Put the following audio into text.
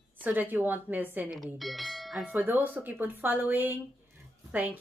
so that you won't miss any videos. And for those who keep on following, thank